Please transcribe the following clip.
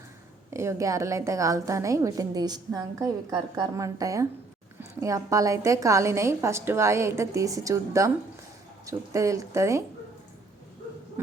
ఇక గారెలు అయితే కాలుతున్నాయి. వీటిని తీసినాక ఇవి కరకరమంటాయా. ఈ అప్పాలు అయితే కాలినాయి. ఫస్ట్ వాయి అయితే తీసి చూద్దాం, చూస్తే తెలుస్తుంది.